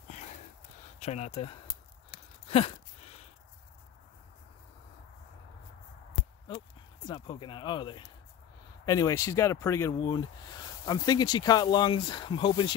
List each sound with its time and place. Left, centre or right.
0.9 s speech: left
2.4 s a sound: left
7.1 s speech: centre